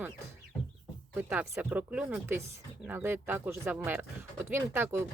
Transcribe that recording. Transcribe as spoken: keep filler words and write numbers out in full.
От, питався проклюнутись, але також завмер. От він так.